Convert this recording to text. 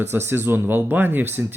Сезон в Албании в сентябре.